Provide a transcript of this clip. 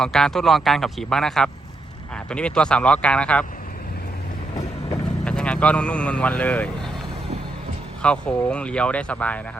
ของการทดลองการขับขี่บ้างนะครับ ตัวนี้เป็นตัว3ล้อกลางนะครับ การใช้งานก็นุ่มๆนวลๆเลย เข้าโค้งเลี้ยวได้สบายนะครับ